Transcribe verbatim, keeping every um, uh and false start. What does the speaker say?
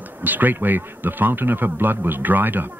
And straightway the fountain of her blood was dried up,